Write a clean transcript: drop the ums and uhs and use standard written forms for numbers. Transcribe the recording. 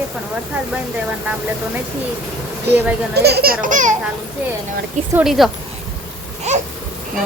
પણ વરસાદ બંધ રહેવાનું નામ લેતો નથી. 2 વાગ્યાનો એક ધારો વરસાદ ચાલુ છે અને મારે કિસોડી જો.